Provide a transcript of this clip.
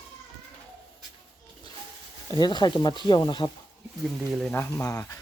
อันนี้ถ้าใครจะมาเที่ยวนะครับ ยินดีเลยนะมา